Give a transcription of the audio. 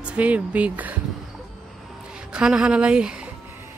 It's very big. खाना खानलाई।